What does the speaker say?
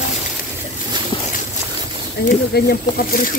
Ayun, ganyan po kapursi.